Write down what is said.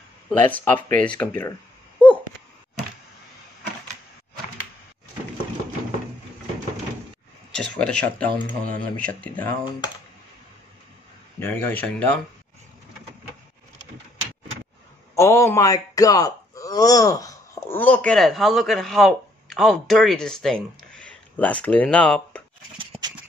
Let's upgrade this computer. Woo! Just forgot to shut down. Hold on, let me shut it down. There you go, it's shutting down. Oh my god! Ugh! Look at it! Look at how dirty this thing. Let's clean it up.